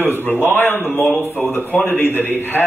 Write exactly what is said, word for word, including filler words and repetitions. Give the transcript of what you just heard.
Is rely on the model for the quantity that it has.